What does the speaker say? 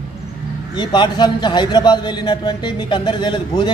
ఈ పాఠశాల నుంచి హైదరాబాద్ వెళ్ళినటువంటి మీకు అందరికీ తెలియదు.